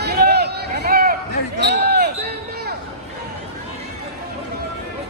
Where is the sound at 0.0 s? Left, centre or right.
Right.